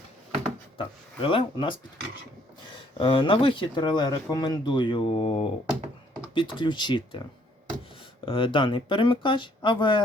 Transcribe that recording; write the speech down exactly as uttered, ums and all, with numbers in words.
Так, реле у нас підключено. Е, На вихід реле рекомендую підключити е, даний перемикач А В.